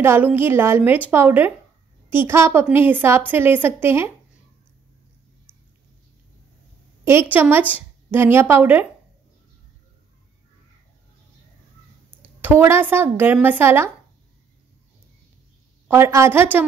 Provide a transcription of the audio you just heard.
डालूंगी लाल मिर्च पाउडर, तीखा आप अपने हिसाब से ले सकते हैं। 1 चम्मच धनिया पाउडर, थोड़ा सा गर्म मसाला और आधा चम्मच।